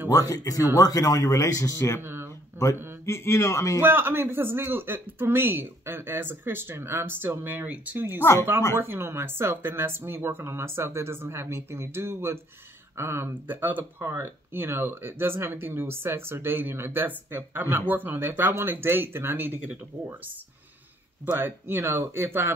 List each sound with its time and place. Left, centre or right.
0.1 s speech: left
2.0 s a sound: right
3.1 s a man's voice: left
3.8 s speech: right
21.4 s speech: right